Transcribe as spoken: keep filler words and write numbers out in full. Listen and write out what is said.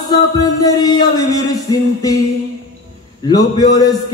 Aprendería a vivir sin ti. Lo peor es que